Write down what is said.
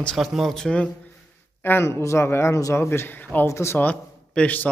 Çıxartmaq üçün ən uzağı bir 6 saat, 5 saat.